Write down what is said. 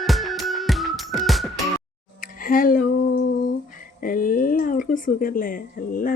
Hello, എല്ലാവർക്കും സുഖമല്ലേ?